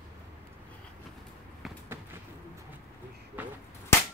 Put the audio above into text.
Еще.